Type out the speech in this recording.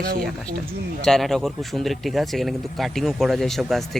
সেই আকাশটা। চায়না টগর খুব সুন্দর একটি গাছ, এখানে কিন্তু কাটিংও করা যায় সব গাছ থেকে।